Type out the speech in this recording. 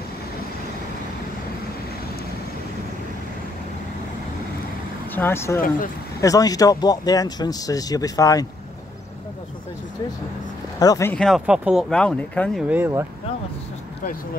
It's nice little. As long as you don't block the entrances, you'll be fine. That's what it is. I don't think you can have a proper look round it, can you really? No, it's just basically.